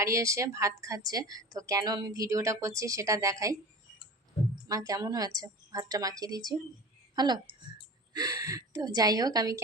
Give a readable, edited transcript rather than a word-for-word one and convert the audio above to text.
বাড়ি এসে ভাত খাচ্ছে, তো কেন আমি ভিডিওটা করছি সেটা দেখাই। মা কেমন হয়েছে ভাতটা মাখিয়ে দিয়েছি, ভালো। তো যাই হোক, আমি।